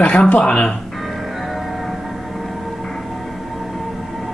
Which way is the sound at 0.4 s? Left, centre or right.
Left.